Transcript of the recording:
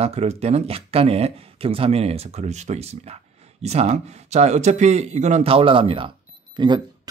그럴 때는 약간의 경사면에 의해서 그럴 수도 있습니다. 이상. 자, 어차피 이거는 다 올라갑니다. 그러니까.